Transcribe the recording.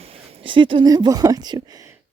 Світу не бачу.